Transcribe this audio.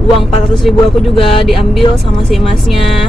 Uang 400.000 aku juga diambil sama si masnya.